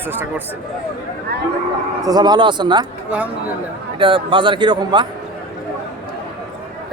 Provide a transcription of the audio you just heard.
চেষ্টা করছি। চাচা ভালো আছেন না? আলহামদুলিল্লাহ। এটা বাজার কিরকম বা?